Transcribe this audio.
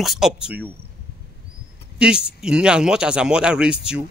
Looks up to you. In as much as your mother raised you,